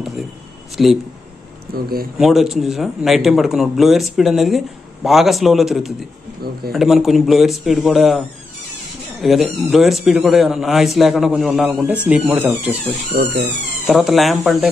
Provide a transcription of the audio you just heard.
ఉంటుంది sleep mode వచ్చింది చూసా. నైట్ టైం పడుకున్నప్పుడు బ్లోయర్ స్పీడ్ అనేది బాగా స్లోలో తిరుగుతుంది. అంటే మనకు కొంచెం బ్లోయర్ స్పీడ్ కూడా, అదే బ్లోయర్ స్పీడ్ కూడా నాయిస్ లేకుండా కొంచెం ఉండాలనుకుంటే sleep mode select చేసుకోవచ్చు. తర్వాత ల్యాంప్ అంటే.